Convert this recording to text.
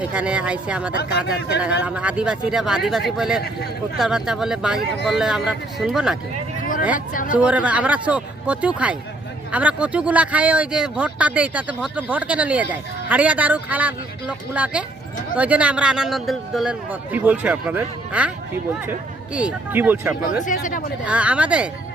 এখানে আইসে আমাদের কাজ আজকে লাগাল। আমরা আদিবাসীরা বা আদিবাসী বলে উত্তর বাচ্চা বলে বাঙালি বললে আমরা শুনবো নাকি? হ্যাঁ, শুয়োরের আমরা কচু খাই, আমরা কচুগুলা খাই, ওই যে ভোটটা দেই, তাতে ভোট ভোট কেন নিয়ে যায় হাড়িয়া দারু খালা লোকগুলাকে? তো ওই জন্য আমরা আনন্দ দলের ভোট। কি বলছে আপনাদের? হ্যাঁ। কি বলছে? কি? কি বলছে আপনাদের? আমাদের।